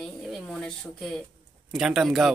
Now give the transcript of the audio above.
এই মনের সুখে গান টান গাও।